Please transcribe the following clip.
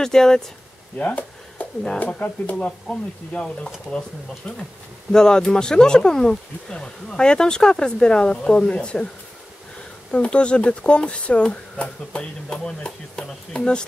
Делать? Я? Да. Пока ты была в комнате, я уже сполоснул машину. Да ладно, машину уже помыл? Чистая машина. А я там шкаф разбирала в комнате. Там тоже битком все. Так что поедем домой на чистой машине.